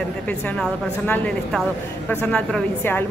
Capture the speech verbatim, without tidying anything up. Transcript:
Pensionado, personal del Estado, personal provincial.